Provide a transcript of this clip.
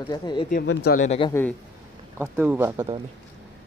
ATM पनि चलेन क्या फेरि, कस्तो उ भएको त अनि।